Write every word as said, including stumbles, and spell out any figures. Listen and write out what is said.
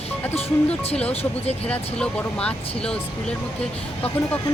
এত সুন্দর ছিল, সবুজে ঘেরা ছিল, বড় মাঠ ছিল। স্কুলের মধ্যে কখনো কখনো।